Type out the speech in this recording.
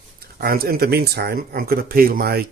And in the meantime, I'm going to peel my